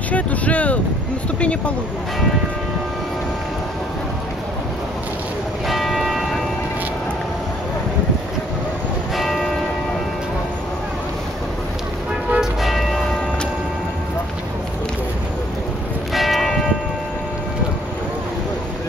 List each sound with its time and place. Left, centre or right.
0.1 s vehicle: left
5.7 s church bell: centre
9.1 s church bell: centre
12.4 s church bell: centre
16.1 s church bell: centre